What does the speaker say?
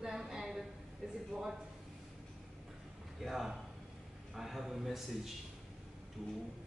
Them and is it what? Yeah, I have a message to.